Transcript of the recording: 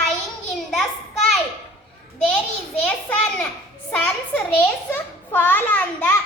Flying in the sky. There is a sun. Sun's rays fall on the